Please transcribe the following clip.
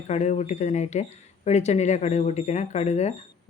കടുക് പൊട്ടിക്കുന്നതിനായിട്ട് വെളിച്ചെണ്ണയിലെ കടുക് പൊട്ടിക്കണം. കടുക്.